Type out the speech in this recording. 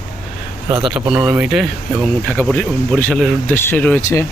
রাত 8টা 15 মিনিটে এবং ঢাকা বরিশালের উদ্দেশ্যে রয়েছে।